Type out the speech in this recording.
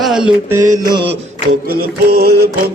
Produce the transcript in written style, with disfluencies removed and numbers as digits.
লুটেলো বকুল ফুল।